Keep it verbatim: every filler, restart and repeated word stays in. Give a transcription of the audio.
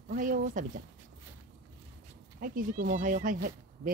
おはよう、サビちゃん。はい、キジ君もおはよう。はいはい。